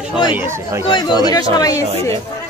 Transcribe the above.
কই বৌদিরা সবাই এসেছে।